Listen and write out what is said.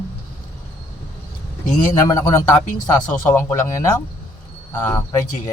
Hingi naman ako ng topping, sasawsawan ko lang yan ng fried chicken.